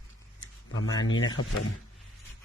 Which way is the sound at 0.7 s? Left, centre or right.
Left.